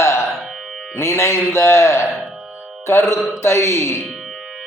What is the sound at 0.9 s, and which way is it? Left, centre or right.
A man's voice, left.